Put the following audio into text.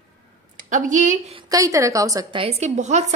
अब ये कई तरह का हो सकता है, इसके बहुत